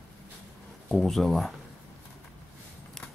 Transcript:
кузова.